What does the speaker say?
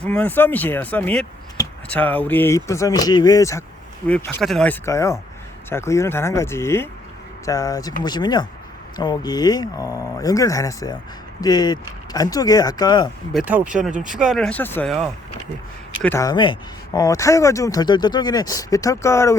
제품은 서밋이에요. 서밋. 자, 우리의 이쁜 서밋이 왜 바깥에 나와 있을까요? 자, 그 이유는 단 한 가지. 자, 제품 보시면요, 여기 연결 다 해놨어요. 근데 안쪽에 아까 메탈 옵션을 좀 추가를 하셨어요. 그 다음에 타이어가 좀 덜덜덜 떨기네, 왜 털까라고.